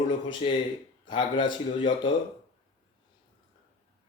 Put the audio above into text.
খসে ঘাগরা ছিল যত।